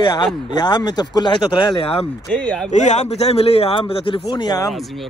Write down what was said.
يا عم، يا عم انت في كل حتة طالع لي يا عم. إيه يا عم؟ إيه يا عم بتعمل إيه يا عم؟ ده تليفوني يا عم. العظيم يا.